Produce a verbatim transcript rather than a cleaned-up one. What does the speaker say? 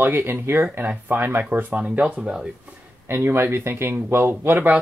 Plug it in here and I find my corresponding delta value. And you might be thinking, well, what about